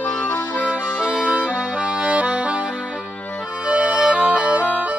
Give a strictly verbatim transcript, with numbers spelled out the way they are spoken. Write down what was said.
(no speech)